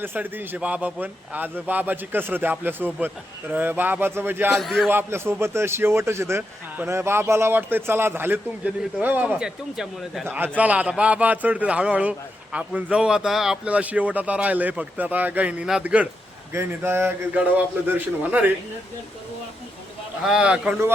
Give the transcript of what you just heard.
350 बाबा पण आज बाबाची कसरत आहे आपल्या सोबत. तर बाबाचं म्हणजे आज देव आपल्या सोबत शेवटच येतं, पण बाबाला वाटतंय चला झाले तुमच्या निमित्त, होय बाबा? तुमच्यामुळे झालं. आज चला आता बाबा चढते हळूहळू, आपण जाऊ आता. आपल्याला शेवट आता राहिलंय फक्त आता गहिनीनाथ गड, गहिनीनाथ गडावर आपलं दर्शन होणार आहे. हा खंडोबा.